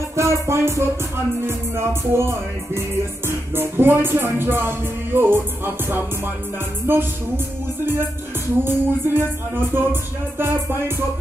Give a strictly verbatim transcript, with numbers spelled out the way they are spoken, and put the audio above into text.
Point up and in a boy base. No boy can draw me out. After man and no shoes lace, shoes lace and no top shatter point up.